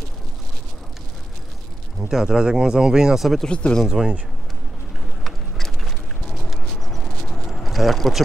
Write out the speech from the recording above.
I tak, teraz jak mam zamówienie na sobie, to wszyscy będą dzwonić. A jak potrzeba.